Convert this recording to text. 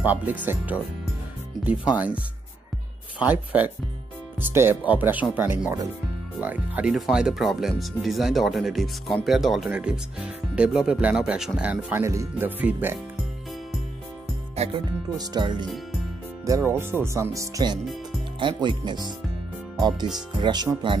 Public Sector defines 5 step of rational planning model, like identify the problems, design the alternatives, compare the alternatives, develop a plan of action, and finally the feedback. According to Sterley, there are also some strength and weakness of this rational planning.